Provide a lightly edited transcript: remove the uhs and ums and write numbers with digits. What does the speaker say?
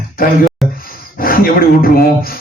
Thank you. எப்படி விட்டுருவோம்?